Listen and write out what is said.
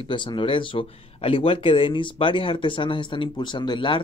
De San Lorenzo, al igual que Denis, varias artesanas están impulsando el arte.